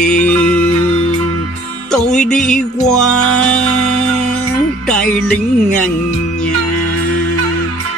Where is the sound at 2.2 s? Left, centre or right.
Centre.